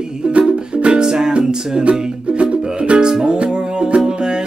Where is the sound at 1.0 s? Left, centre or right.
Centre.